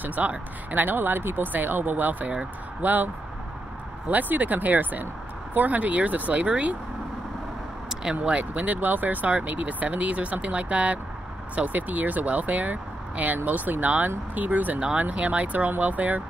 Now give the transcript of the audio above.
Are. And I know a lot of people say, oh, well, welfare. Well, let's do the comparison. 400 years of slavery. And when did welfare start? Maybe the 70s or something like that. So 50 years of welfare. And mostly non-Hebrews and non-Hamites are on welfare.